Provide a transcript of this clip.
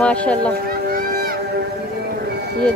माशाल्लाह। ये।